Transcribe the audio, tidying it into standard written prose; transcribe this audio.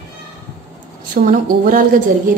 so మనం ఓవరాల్గా జరిగే